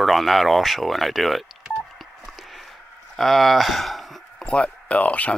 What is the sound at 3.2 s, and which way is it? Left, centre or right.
Speech, centre.